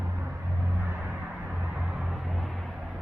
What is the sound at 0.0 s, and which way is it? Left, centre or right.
Music, right.